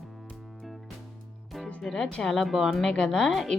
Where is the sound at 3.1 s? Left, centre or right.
Centre.